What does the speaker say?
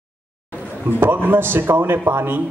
बग्न सिकाउने पानी।